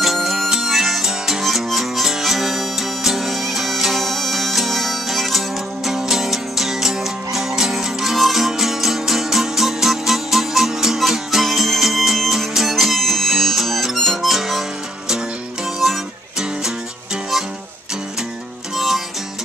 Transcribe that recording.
(no speech)